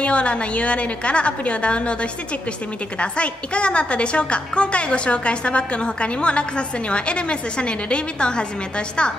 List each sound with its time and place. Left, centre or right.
0.0 s a woman's voice: left